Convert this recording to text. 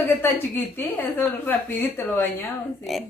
Que está chiquitilla, eso rapidito lo bañamos, sí.